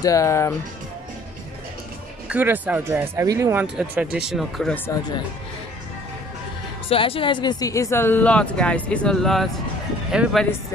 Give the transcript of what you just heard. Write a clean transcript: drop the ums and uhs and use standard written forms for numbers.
The Curacao dress. I really want a traditional Curacao dress. So as you guys can see, it's a lot, guys. It's a lot. Everybody's.